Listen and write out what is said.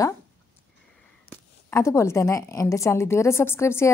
അതുപോലെ തന്നെ എൻ്റെ ചാനൽ ഇതുവരെ സബ്സ്ക്രൈബ് ചെയ്യാത്ത